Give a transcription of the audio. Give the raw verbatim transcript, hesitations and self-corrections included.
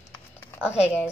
Okay, guys.